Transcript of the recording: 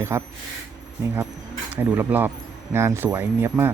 ครับ นี่ครับ ให้ดูรอบๆ งานสวยเนียบมาก